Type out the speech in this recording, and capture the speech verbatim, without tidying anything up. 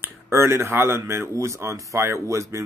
Erling Haaland, man, who's on fire, who has been